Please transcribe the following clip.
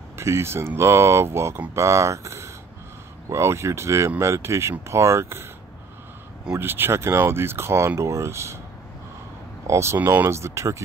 Peace and love, welcome back. We're out here today at Meditation Park. We're just checking out these condors, also known as the turkey.